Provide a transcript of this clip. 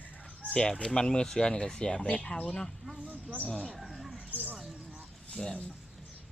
แซ่บเด้ มันมือเสือนี่ก็แซ่บเด้ ไปเผาเนาะ เออ แซ่บ